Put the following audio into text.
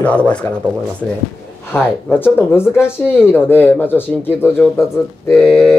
のアドバイスかなと思いますね。はい。まあ、ちょっと難しいので、まあ、ちょっと進級と上達って